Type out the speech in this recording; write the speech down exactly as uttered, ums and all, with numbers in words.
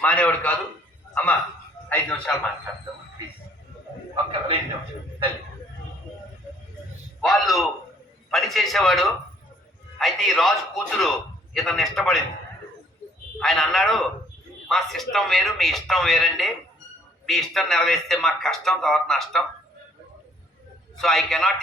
మానేవాడు కాదు. అమ్మా, ఐదు నిమిషాలు మాట్లాడతాం ప్లీజ్, ఒక్క రెండు నిమిషాలు తల్లి. వాళ్ళు పని చేసేవాడు. అయితే ఈ రాజు కూతురు ఇతన్ని ఇష్టపడింది. ఆయన అన్నాడు, మా సిస్టమ్ వేరు, మీ ఇష్టం వేరండి. మీ ఇష్టం నెరవేరిస్తే మాకు కష్టం, తర్వాత నష్టం. So I cannot.